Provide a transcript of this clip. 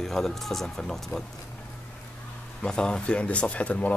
هذا اللي بتخزن في ال Notepad. مثلا في عندي صفحة المراجعة.